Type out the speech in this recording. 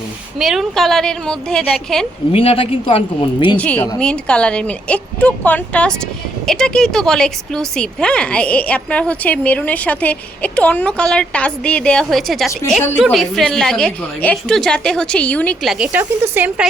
Maroon কালারের মধ্যে দেখেন। মিনাটা কিন্তু uncommon, mint colour. Mint কালারের মিন, একটু কন্ট্রাস্ট, এটাকেই তো বলে এক্সক্লুসিভ। হ্যাঁ, আপনার হচ্ছে মেরুনের সাথে একটু অন্য কালার টাচ দিয়ে দেওয়া হয়েছে যাতে একটু ডিফারেন্ট লাগে, একটু যাতে হচ্ছে ইউনিক লাগে। এটাও কিন্তু সেম প্রাইস।